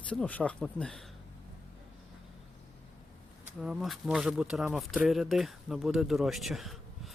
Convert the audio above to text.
Ну, шахматне. Рама. Може бути рама в три ряди, але буде дорожче.